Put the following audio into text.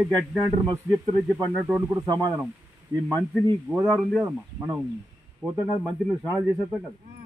గట్టిన అంటారు, మస్తు చెప్తారు చెప్పి అన్నట్టు కూడా సమాధానం. ఈ మంత్రిని గోదావరి ఉంది కదమ్మా, మనం పోతాం కదా, మంత్రిని స్నానాలు చేసేస్తాం కదా.